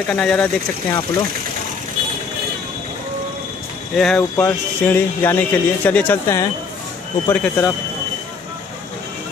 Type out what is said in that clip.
का नज़ारा देख सकते हैं आप लोग। ये है ऊपर सीढ़ी जाने के लिए। चलिए चलते हैं ऊपर की तरफ।